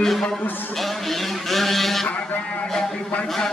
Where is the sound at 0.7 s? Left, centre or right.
Centre.